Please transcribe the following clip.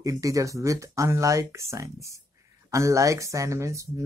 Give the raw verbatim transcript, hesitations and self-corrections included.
Integers with unlike signs. Unlike sign means.